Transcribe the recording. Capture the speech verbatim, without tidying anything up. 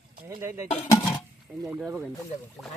Hindi hindi. Hindi.